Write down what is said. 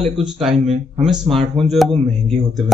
कुछ टाइम में हमें स्मार्टफोन जो है वो महंगे होते हुए।